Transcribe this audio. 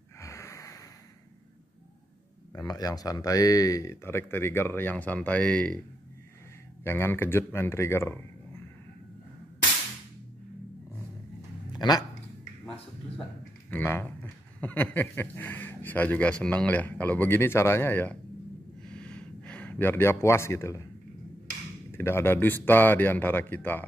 Nembak yang santai, tarik trigger yang santai. Jangan kejut main trigger. Enak? Masuk terus, Pak. Nah, saya juga senang ya. Kalau begini caranya ya, biar dia puas gitu loh. Tidak ada dusta di antara kita.